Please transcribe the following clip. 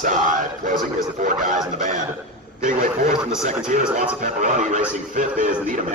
Side. Closing is the four guys in the band. Getting away fourth from the second tier is Lots of Pepperoni. Racing fifth is Needham.